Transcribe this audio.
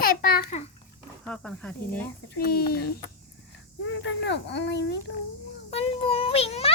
ไข่ปลาค่ะ พอก่อนค่ะทีนี้ นี่ มันเป็นแบบอะไรไม่รู้ มันวุ้งวิงมา